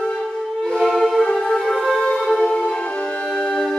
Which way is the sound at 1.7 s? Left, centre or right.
Centre.